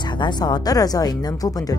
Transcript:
작아서 떨어져 있는 부분들.